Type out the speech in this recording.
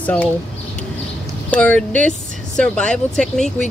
So for this survival technique, we